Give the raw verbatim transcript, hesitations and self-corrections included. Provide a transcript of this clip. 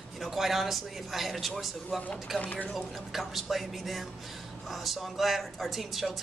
You know, quite honestly, if I had a choice of who I want to come here to open up the conference play, it'd be them. Uh, so I'm glad our, our team showed.